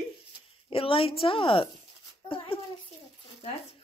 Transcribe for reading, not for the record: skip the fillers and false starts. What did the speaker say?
It lights up. Oh, I want to see what's in. That's